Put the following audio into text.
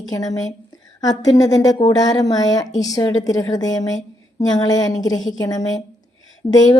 ണമേ. അത്യുന്നതന്റെ കൂടാരമായ ഈശോയുടെ തിരുഹൃദയമേ, ഞങ്ങളെ അനുഗ്രഹിക്കണമേ. ദൈവ.